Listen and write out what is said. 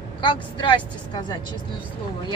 Как здрасте сказать, честное слово.